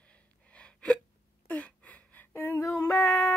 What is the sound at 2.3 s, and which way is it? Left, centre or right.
Female singing, left.